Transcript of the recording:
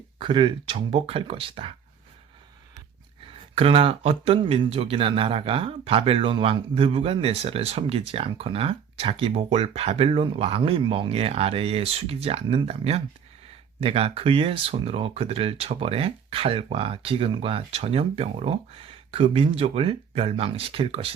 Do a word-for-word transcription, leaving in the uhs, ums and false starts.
그를 정복할 것이다. 그러나 어떤 민족이나 나라가 바벨론 왕 느부갓네살을 섬기지 않거나 자기 목을 바벨론 왕의 멍에 아래에 숙이지 않는다면 내가 그의 손으로 그들을 처벌해 칼과 기근과 전염병으로 그 민족을 멸망시킬 것이다.